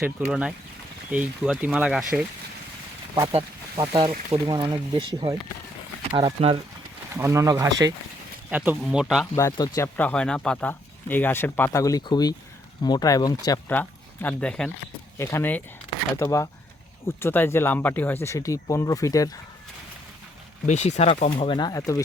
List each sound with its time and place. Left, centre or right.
0.0 s speech: centre
3.2 s speech: centre
9.6 s speech: centre
20.7 s speech: left